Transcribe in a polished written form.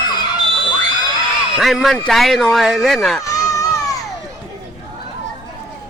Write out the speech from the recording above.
ให้มั่นใจหน่อยเล่นอ่ะ